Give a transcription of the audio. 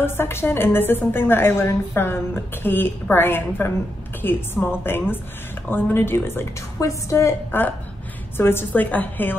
Section, and this is something that I learned from Kate Bryan from Kate Small Things. All I'm gonna do is like twist it up so it's just like a halo.